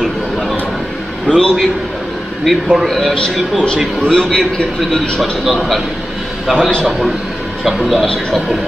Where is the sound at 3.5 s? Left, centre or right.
Centre.